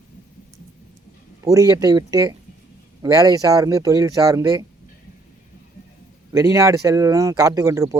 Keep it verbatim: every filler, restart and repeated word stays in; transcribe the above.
பூர்வீகத்தை விட்டு வேலை சார்ந்து தொழில் சார்ந்து வெளிநாடு செல்லணும் காத்து கொண்டிருப்போம்.